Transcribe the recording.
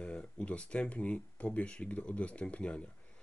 Udostępnij, pobierz link do udostępniania.